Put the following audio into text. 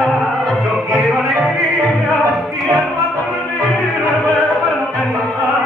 Yo quiero alegría, quiero aturdirme para no pensar.